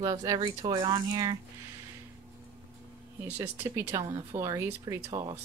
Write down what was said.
Loves every toy on here. He's just tippy-toeing the floor. He's pretty tall,